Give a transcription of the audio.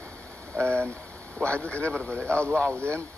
Waxay dadka reer Berbera aada uga cawdeen.